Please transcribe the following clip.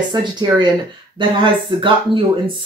Sagittarian that has gotten you in.